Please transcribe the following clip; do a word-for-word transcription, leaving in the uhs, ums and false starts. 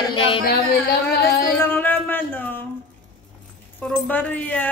Dami laman. Ito lang laman, oh. Puro barya.